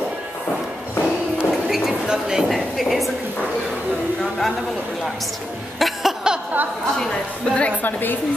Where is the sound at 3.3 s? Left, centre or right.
Left.